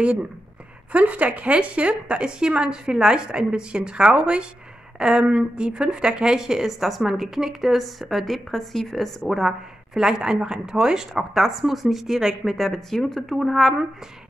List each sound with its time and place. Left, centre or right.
0.9 s a woman's voice: right; by 9.6 s centre
9.9 s speech: centre